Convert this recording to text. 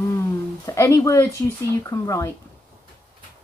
So any words you see you can write.